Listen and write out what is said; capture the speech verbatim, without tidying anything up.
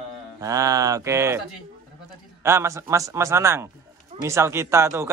Nah, oke. Tadi berapa tadi? Ah, Mas Mas Mas Nanang. Misal kita tuh.